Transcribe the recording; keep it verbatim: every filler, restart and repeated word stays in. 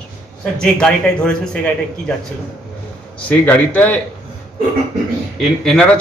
Sir, যে গাড়িটাই ধরেছেন সেই গাড়িটায় কি যাচ্ছিল? সেই গাড়িটায় এনারা।